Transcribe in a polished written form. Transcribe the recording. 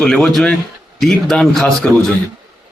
લેવો જ જોઈએ. દીપદાન ખાસ કરવું જોઈએ.